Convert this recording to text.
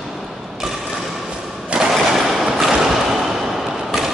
(no speech)